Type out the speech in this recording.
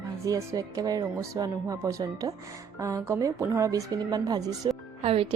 ভাজি আছোঁ একেবাৰে ৰঙচুৱা নোহোৱা পৰ্যন্ত। কমেও 15-20 মিনিটমান ভাজিছোঁ। আৰু এতিয়া।